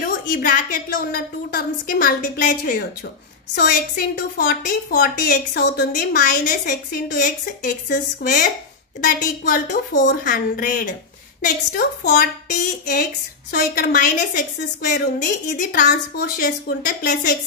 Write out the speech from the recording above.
మీరు ఈ బ్రాకెట్లో ఉన్న టూ టర్మ్స్కి మల్టిప్లై చేయొచ్చు. So x into 40, 40x అవుతుంది, minus x into x, x square, that equal to 400. Next 40x, so ఇక్కడ minus X square ఉంది, ఇది ట్రాన్స్పోజ్ చేసుకుంటే ప్లస్ ఎక్స్.